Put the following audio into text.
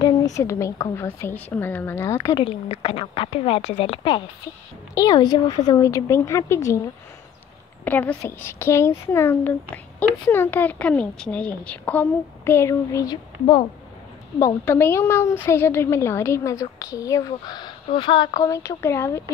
Tudo bem com vocês? Meu nome é Manuela Carolina do canal Capivaras LPS. E hoje eu vou fazer um vídeo bem rapidinho pra vocês, que é ensinando teoricamente, né, gente, como ter um vídeo bom. Bom, também o meu não seja dos melhores, mas o que eu vou falar como é que eu gravo.